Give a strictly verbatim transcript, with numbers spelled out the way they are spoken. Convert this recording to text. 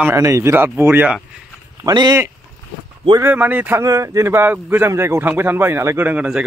लामाया नै बिराद बरिया, माने बयबो माने थाङो, जेनेबा गोजान जायगायाव थांबाय थानो बायो नालाय, गोदान गोदान जायगायाव।